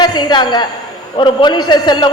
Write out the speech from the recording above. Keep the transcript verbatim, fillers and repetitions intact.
செய்கிறாங்க. ஒரு போலீஸ் ஸ்டேஷன்ல.